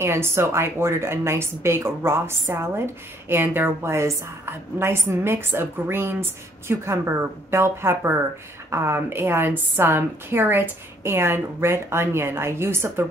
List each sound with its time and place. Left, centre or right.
0.0 s a woman's voice: right